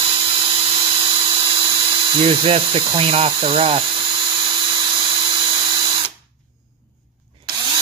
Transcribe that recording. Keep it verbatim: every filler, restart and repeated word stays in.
Use this to clean off the rust.